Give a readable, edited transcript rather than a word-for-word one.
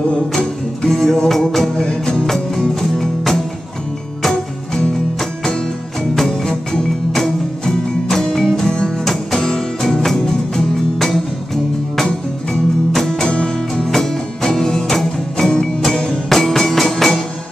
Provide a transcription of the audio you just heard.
Will be alright.